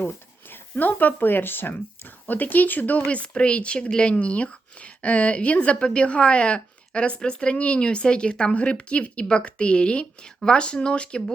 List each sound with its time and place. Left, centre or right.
0.5 s speech: left
2.2 s speech: left
3.1 s speech: left